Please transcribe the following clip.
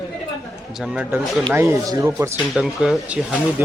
ज्यांना डंक नाही आहे, 0% डंकची हमी.